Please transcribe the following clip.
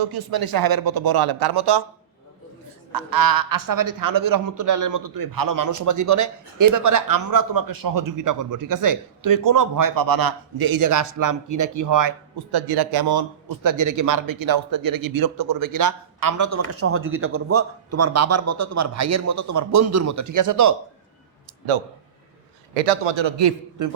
তকি উসমানী সাহেবের মতো বড় আলেম। কার মতো? আশরাফ আলী থানভী রহমতুল্লাহ আলাইহির মতো তুমি ভালো মানুষ হবা জীবনে। এই ব্যাপারে আমরা তোমাকে সহযোগিতা করব, ঠিক আছে? তুমি কোনো ভয় পাবা না যে এই জায়গায় আসলাম কি না কি হয়, উস্তাদজিরা কেমন, উস্তাদজিরা কি মারবে কিনা, উস্তাদজিরা কি বিরক্ত করবে কিনা। আমরা তোমাকে সহযোগিতা করব তোমার বাবার মতো, তোমার ভাইয়ের মতো, তোমার বন্ধুর মতো, ঠিক আছে তো? দাও, এটা তোমার জন্য গিফট। তুমি।